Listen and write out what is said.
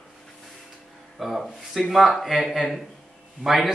Sigma n minus.